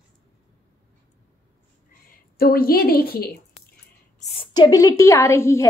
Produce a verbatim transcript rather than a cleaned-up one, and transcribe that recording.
तो ये देखिए, स्टेबिलिटी आ रही है।